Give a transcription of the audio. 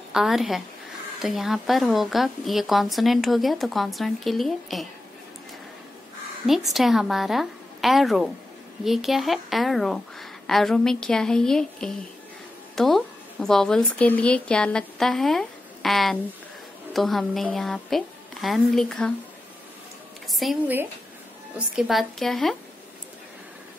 Are है, तो यहाँ पर होगा, ये कॉन्सोनेंट हो गया तो कॉन्सोनेंट के लिए ए। नेक्स्ट है हमारा एरो। ये क्या है? एरो। एरो में क्या है ये? ए। तो वॉवल्स के लिए क्या लगता है? एन। तो हमने यहाँ पे एन लिखा। सेम वे उसके बाद क्या है?